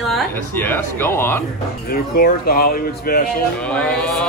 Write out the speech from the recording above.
Yes, yes, go on. And of course, the Hollywood special. And of course,